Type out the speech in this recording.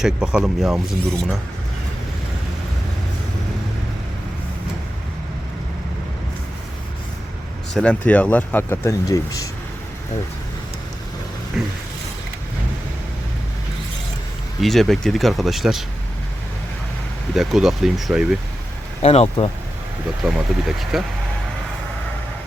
Çek bakalım yağımızın durumuna. Selente yağlar hakikaten inceymiş. Evet. İyice bekledik arkadaşlar. Bir dakika odaklayayım şurayı bir. En altta. Odaklamadı, bir dakika.